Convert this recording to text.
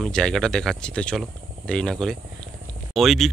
আমি জায়গাটা দেখাচ্ছি, তো চলো দেরি না করে। ওই দিক।